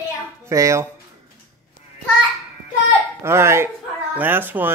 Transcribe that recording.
Fail. Cut. Cut. All right. Last one.